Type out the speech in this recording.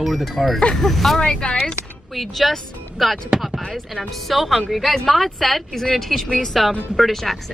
Lower the card. All right, guys, we just got to Popeyes and I'm so hungry. Guys, Mahad said he's going to teach me some British accent.